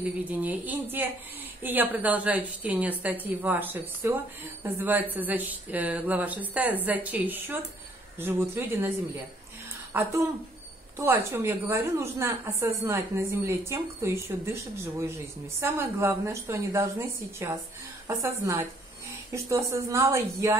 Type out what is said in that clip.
Телевидение Индия. И я продолжаю чтение статьи «Ваше все». Называется глава 6 «За чей счет живут люди на земле». О том, то, о чем я говорю, нужно осознать на земле тем, кто еще дышит живой жизнью. Самое главное, что они должны сейчас осознать, и что осознала я.